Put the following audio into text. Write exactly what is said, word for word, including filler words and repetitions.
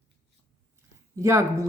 Як